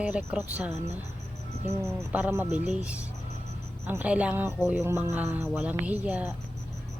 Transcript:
Recruit sana. Yung para mabilis. Ang kailangan ko yung mga walang hiya.